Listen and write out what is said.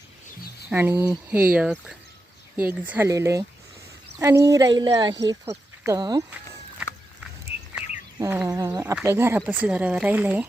आणि हे एक एक झालेलं आहे आणि राहिलं आहे फक्त आपल्या घरापासून राहिलं आहे.